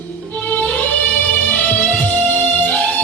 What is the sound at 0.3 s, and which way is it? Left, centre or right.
Music, left.